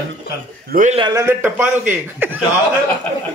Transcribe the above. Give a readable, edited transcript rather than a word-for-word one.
لوہے لے لیندے ٹپاں توں کیک۔